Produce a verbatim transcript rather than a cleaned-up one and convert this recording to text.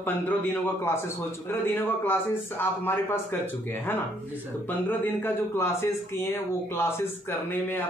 पंद्रह दिनों का क्लासेस हो चुका, पंद्रह दिनों का क्लासेस आप हमारे पास कर चुके हैं, है ना? तो पंद्रह दिन का जो क्लासेस किए हैं वो क्लासेस करने में।